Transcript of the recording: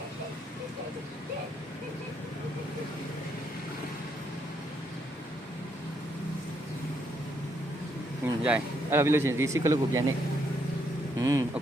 ရိုက်အဲ့ဒါပြီးလို့ရှိရင်ဒီ shift ခလုတ်ကိုပြန်နှိပ်။